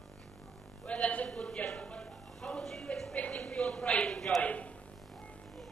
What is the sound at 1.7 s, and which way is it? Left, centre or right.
Music, left.